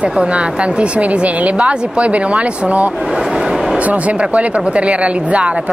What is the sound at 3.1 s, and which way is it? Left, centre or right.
Vehicle, centre.